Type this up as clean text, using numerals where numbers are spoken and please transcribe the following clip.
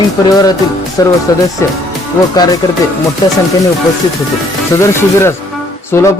परिवारातील सर्व सदस्य व कार्यकर्ते मोठ्या संख्येने उपस्थित होते. सदर शिबिरास सोलापूर.